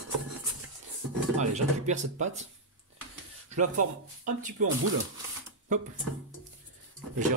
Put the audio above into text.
Allez, je récupère cette pâte. Je la forme un petit peu en boule. Hop. J'ai